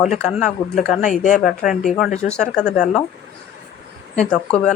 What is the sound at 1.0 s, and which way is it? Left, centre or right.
Speech, left.